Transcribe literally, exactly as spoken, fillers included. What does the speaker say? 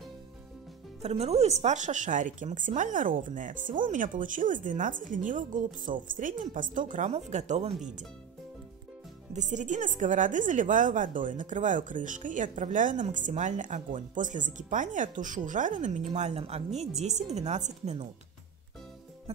Формирую из фарша шарики, максимально ровные. Всего у меня получилось двенадцать ленивых голубцов, в среднем по сто граммов в готовом виде. До середины сковороды заливаю водой, накрываю крышкой и отправляю на максимальный огонь. После закипания тушу, жарю на минимальном огне десять-двенадцать минут. На